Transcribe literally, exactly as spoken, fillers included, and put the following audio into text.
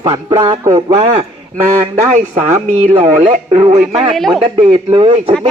ฝันปรากฏว่านางได้สามีหล่อและรวยมากเหมือนณเดชน์เลยฉันไม่